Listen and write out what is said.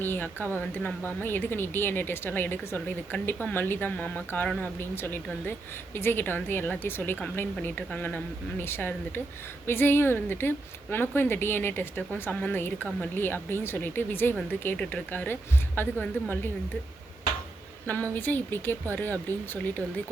நீ அக்காவை வந்து நம்பாமல் எதுக்கு நீ டிஎன்ஏ டெஸ்டெல்லாம் எடுக்க சொல்கிற, இது கண்டிப்பாக மல்லி தான் மாமா காரணம் அப்படின்னு சொல்லிட்டு வந்து விஜய் கிட்ட வந்து எல்லாத்தையும் சொல்லி கம்ப்ளைண்ட் பண்ணிகிட்ருக்காங்க. நிஷா இருந்துட்டு விஜயும் இருந்துட்டு உனக்கும் இந்த டிஎன்ஏ டெஸ்ட்டுக்கும் சம்மந்தம் இருக்கா மல்லி அப்படின்னு சொல்லிட்டு விஜய் வந்து கேட்டுட்ருக்காரு. அதுக்கு வந்து மல்லி வந்து நம்ம விஜய் இப்படி கேட்பாரு அப்படின்னு சொல்லிட்டு வந்து.